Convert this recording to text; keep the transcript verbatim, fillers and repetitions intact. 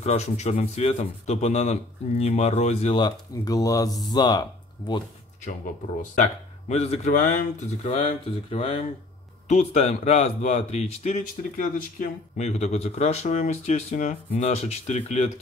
Крашим черным цветом, чтобы она нам не морозила глаза. Вот в чем вопрос. Так, мы тут закрываем, тут закрываем, тут закрываем. Тут ставим раз, два, три, четыре, четыре клеточки. Мы их вот так вот закрашиваем, естественно. Наши четыре клетки.